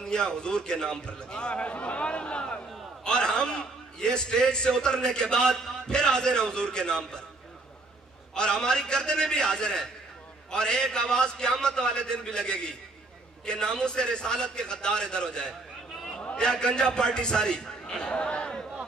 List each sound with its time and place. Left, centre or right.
0.0 s a man's voice: centre
8.4 s a man's voice: centre